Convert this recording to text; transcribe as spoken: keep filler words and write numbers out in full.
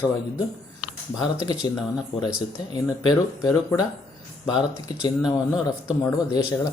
ರಾಷ್ಟ್ರವಾಗಿದ್ದು ಭಾರತಕ್ಕೆ ಚಿನ್ನವನ್ನು ಪೂರೈಸುತ್ತೆ. ಇನ್ನು ಪೆರು ಪೆರು ಕೂಡ ಭಾರತಕ್ಕೆ ಚಿನ್ನವನ್ನು ರಫ್ತು ಮಾಡುವ ದೇಶಗಳ.